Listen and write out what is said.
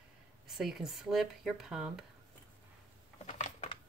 So you can slip your pump.